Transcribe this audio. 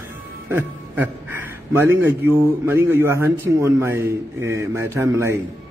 Malinga, you are hunting on my timeline.